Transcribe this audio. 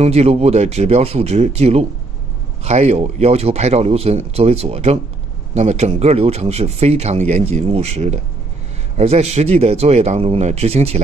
记录簿的指标数值记录，还有要求拍照留存作为佐证。那么整个流程是非常严谨务实的，而在实际的作业当中呢，执行起来。